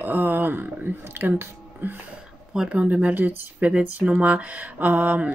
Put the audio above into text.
Când ori pe unde mergeți, vedeți numai